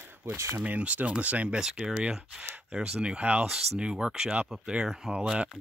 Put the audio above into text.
Which, I mean, I'm still in the same basic area. There's the new house, the new workshop up there, all that.